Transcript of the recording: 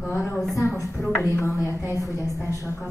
Arra, hogy számos probléma, amely a tejfogyasztással.